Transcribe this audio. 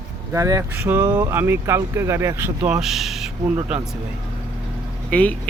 গাড়ি 100, আমি কালকে গাড়ি 110-15 টানছি ভাই। এই।